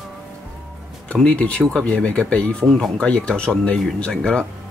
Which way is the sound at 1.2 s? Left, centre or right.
Centre.